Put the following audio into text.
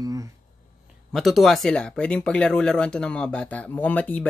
Matutuwa sila. Pwedeng paglaro-laruan to ng mga bata. Mukhang matibay.